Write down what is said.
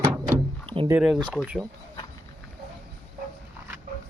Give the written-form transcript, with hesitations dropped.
Interior చూసుకోవచ్చు.